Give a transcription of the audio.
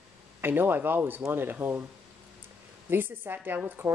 I know I've always wanted a home. Lisa sat down with